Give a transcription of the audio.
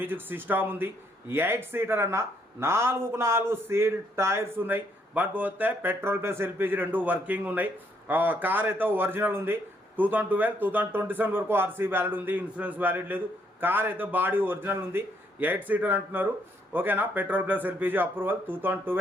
Music system ఉంది. 8 seater అన్న, నాలుగుకు నాలుగు సీల్ టైర్స్ ఉన్నాయి. బట్ పోతే petrol plus LPG రెండు వర్కింగ్ ఉన్నాయి. కార్ అయితే ఒరిజినల్ ఉంది. 2012, 2027 వరకు ఆర్సీ వ్యాలిడ్ ఉంది. ఇన్సూరెన్స్ వ్యాలిడ్ లేదు. కార్ అయితే బాడీ ఒరిజినల్ ఉంది. 8 సీటర్ అంటున్నారు, ఓకేనా? Petrol plus LPG approval, 2012.